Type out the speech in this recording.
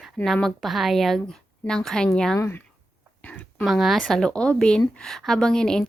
Na magpahayag ng kanyang mga saloobin habang.